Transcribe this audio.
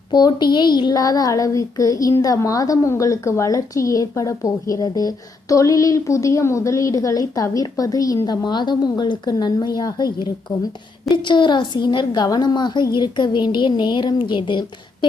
போட்டியே இல்லாத அளவிற்கு இந்த மாதம் உங்களுக்கு வளர்ச்சி ஏற்பட போகிறது. தொழிலில் புதிய முதலீடுகளை தவிர்ப்பது இந்த மாதம் உங்களுக்கு நன்மையாக இருக்கும். விருச்சிக ராசியினர் கவனமாக இருக்க வேண்டிய நேரம் எது?